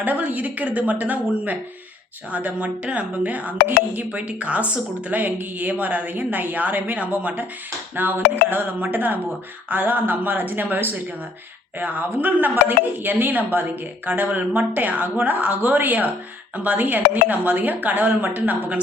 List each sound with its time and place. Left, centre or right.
0.0 s speech: right